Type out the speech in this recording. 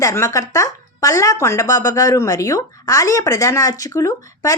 ధర్మకర్త పల్లా కొండబాబు గారు మరియు ఆలయ ప్రధాన అర్చకులు.